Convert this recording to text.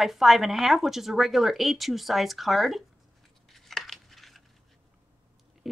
5.5, which is a regular A2 size card.